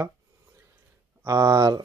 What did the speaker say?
ᱟᱨ।